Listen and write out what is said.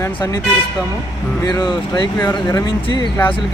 Demands అన్నీ తీరుస్తాము, మీరు strike విరమించి క్లాసులకు.